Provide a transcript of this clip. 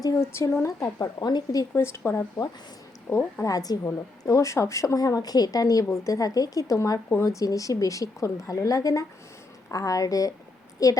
হচ্ছিল না, তারপর অনেক রিকোয়েস্ট করার পর ও রাজি হলো। ও সবসময় আমাকে এটা নিয়ে বলতে থাকে কি তোমার কোনো জিনিসই বেশিক্ষণ ভালো লাগে না, আর এটা।